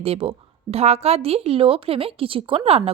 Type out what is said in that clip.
দেব। ঢাকা দিয়ে লো ফ্লেমে কিছুক্ষণ রান্না।